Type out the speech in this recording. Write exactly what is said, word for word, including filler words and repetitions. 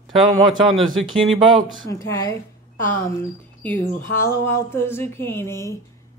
Tell them what's on the zucchini boats. Okay. Um, you hollow out the zucchini.